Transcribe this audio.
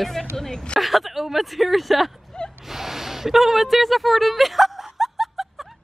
Weg dan ik. Gaat oma Tirza. Oma Tirza voor de.